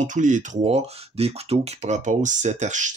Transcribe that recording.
Tous les trois des couteaux qui proposent cette architecture.